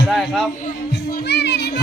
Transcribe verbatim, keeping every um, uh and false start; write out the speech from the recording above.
ได้ครับ